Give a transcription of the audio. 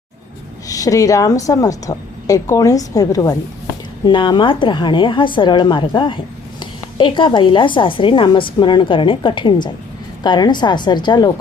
श्रीराम समर्थ. 19 फेब्रुवारी. नामात राहणे हा सरळ मार्ग आहे. एका बाईला सासरी नामस्मरण करणे कठीण जाई, कारण सासरच्या लोक.